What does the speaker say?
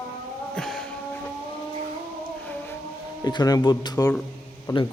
এখানে বুদ্ধর অনেক।